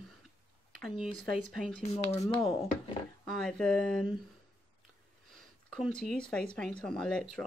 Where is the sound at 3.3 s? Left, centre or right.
Centre.